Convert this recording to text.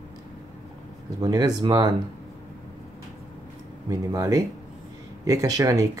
אז בואו נראה זמן מינימלי. יהיה כאשר אני